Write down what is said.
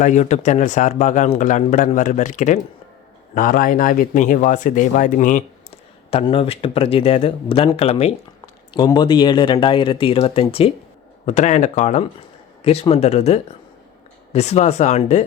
YouTube channel சார்பாக உங்கள் அன்புடன் வரவேற்கிறேன். நாராயணா வித்மிஹி வாசு தேவாய் திமிஹி தன்னோ விஷ்ணு பிரஜிதேது. புதன்கிழமை 9/7/2025, உத்தராயண காலம், கிருஷ்மந்த ருது, விஸ்வாச ஆண்டு.